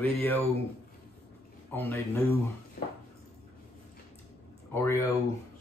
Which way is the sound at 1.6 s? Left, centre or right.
Centre.